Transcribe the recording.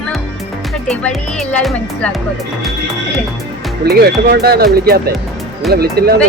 കേട്ടെ, വഴിയെ എല്ലാവരും മനസ്സിലാക്കും അത്, അല്ലേ? പുള്ളിക്ക് വിഷമമുണ്ടാണോ വിളിക്കാത്തെ? നിങ്ങളെ വിളിച്ചില്ല.